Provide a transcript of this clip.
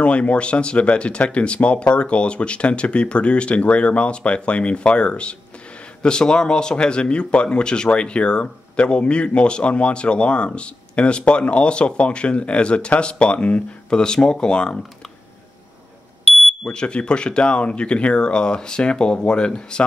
Generally more sensitive at detecting small particles, which tend to be produced in greater amounts by flaming fires. This alarm also has a mute button, which is right here, that will mute most unwanted alarms. And this button also functions as a test button for the smoke alarm, which if you push it down, you can hear a sample of what it sounds.